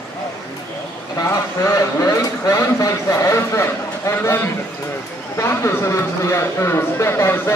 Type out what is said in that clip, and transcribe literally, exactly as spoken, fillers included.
Car four, Lee Crone takes the whole shot and then buckets it into the actual step.